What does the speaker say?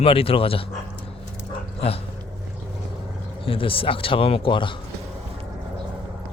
마리 들어가자. 야, 얘들 싹 잡아먹고 와라.